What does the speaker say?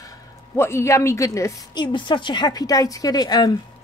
What yummy goodness. It was such a happy day to get it.